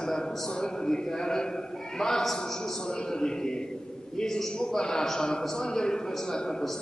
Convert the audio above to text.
25 előtt, március 25-én Jézus mokanásának, az angyalüdvözletnek az